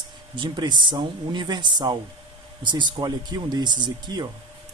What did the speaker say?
de impressão universal. Você escolhe aqui um desses aqui, ó.